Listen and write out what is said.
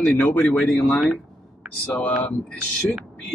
Nobody waiting in line, so it should be.